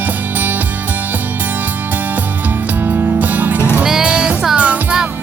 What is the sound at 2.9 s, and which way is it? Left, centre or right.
Music, right.